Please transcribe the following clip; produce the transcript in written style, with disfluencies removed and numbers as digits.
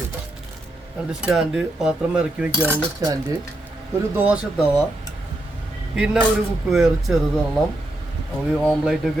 രണ്ട് സ്റ്റാൻഡ്, പാത്രം ഇറക്കി വയ്ക്കാവുന്ന സ്റ്റാൻഡ്, ഒരു ദോശ തവ, പിന്നെ ഒരു കുക്ക് വെയർ ചെറുതൊരെണ്ണം, നമുക്ക് ഓംലേറ്റ് ഒക്കെ.